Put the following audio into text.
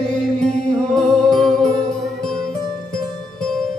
हो।